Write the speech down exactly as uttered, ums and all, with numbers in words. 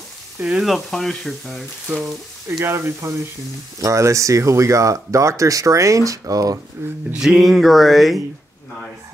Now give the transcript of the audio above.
It is a Punisher pack, so it gotta be Punishing. All right, let's see who we got. Doctor Strange. Oh, Jean Grey. Nice.